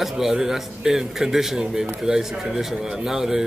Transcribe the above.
That's about it. That's in conditioning maybe, because I used to condition a lot. Nowadays,